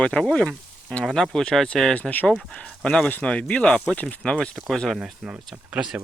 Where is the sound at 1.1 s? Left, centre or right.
Centre.